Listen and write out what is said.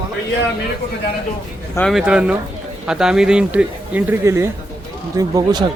हा मित्रांनो, आता आम्ही इथे एंट्री केली आहे, तुम्ही बघू शकता.